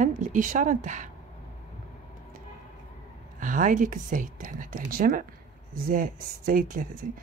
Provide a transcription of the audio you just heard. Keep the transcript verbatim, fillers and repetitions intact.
الإشارة نتاعها. هاي ليك الزايد تاعنا تاع الجمع، زايد ثلاثة زايد.